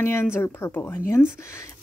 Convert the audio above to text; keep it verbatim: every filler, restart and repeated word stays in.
Onions or purple onions.